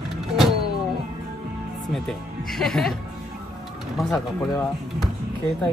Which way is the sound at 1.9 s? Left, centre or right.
Centre.